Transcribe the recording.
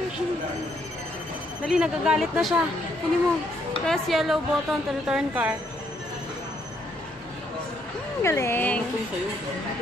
Dali, nagagalit na siya. Kunin mo. Press yellow button to return car. Galing. Ano po yung sa'yo?